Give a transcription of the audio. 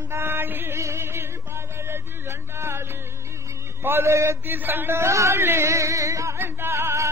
பாதகத்தி சண்டாளி.